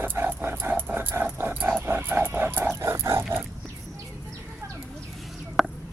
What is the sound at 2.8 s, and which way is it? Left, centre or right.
Dog, right.